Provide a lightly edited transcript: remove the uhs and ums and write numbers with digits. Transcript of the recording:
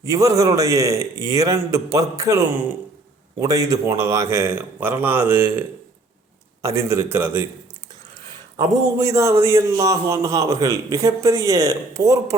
இவர்களுடைய இரண்டு பற்களும் உடைந்து போனதாக வரலாறு அறிந்திருக்கிறது. அபூ உபைதா ரலியல்லாஹு அன்ஹு அவர்கள் மிகப்பெரிய போர்.